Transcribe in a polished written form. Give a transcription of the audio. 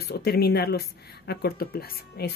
O terminarlos a corto plazo. Eso.